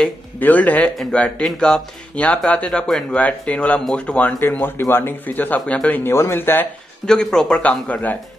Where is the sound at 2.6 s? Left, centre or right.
Centre.